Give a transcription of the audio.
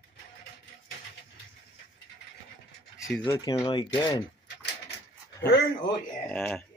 She's looking really good. Her? Oh, yeah. Yeah.